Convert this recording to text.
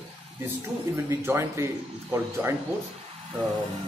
These two, it will be jointly, it's called joint pores.